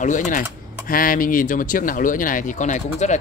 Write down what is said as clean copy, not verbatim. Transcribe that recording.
Lưỡi như này, 20.000 cho một chiếc nạo lưỡi như này thì con này cũng rất là.